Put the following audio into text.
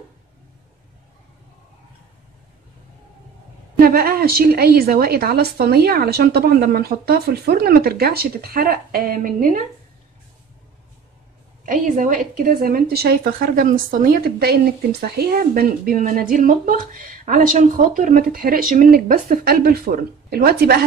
أنا بقى هشيل اي زوائد على الصينية علشان طبعا لما نحطها في الفرن ما ترجعش تتحرق مننا. اي زوائد كده زي ما انت شايفه خارجه من الصينية تبداي انك تمسحيها بمناديل مطبخ علشان خاطر ما تتحرقش منك بس في قلب الفرن. دلوقتي بقى.